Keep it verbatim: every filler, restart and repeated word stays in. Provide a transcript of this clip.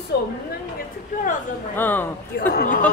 수 없는 게 특별하잖아요. 어.